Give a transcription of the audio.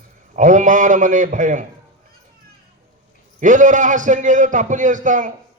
అవమానం అనే భయం. ఏదో రహస్యంగా ఏదో తప్పు చేస్తాం.